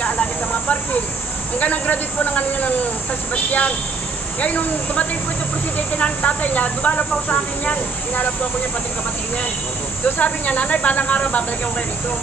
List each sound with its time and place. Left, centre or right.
0.0 s snake: left
1.6 s speech: left
4.4 s speech: left
10.0 s speech: left